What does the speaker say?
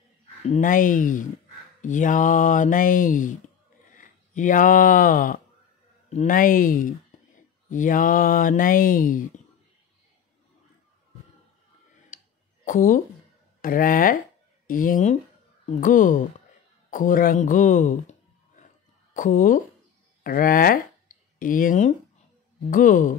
நை யானை. யா நை யானை. கு ர இங் கு குரங்கு. கு ர இங் கு.